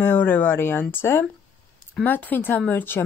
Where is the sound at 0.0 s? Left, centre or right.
Left.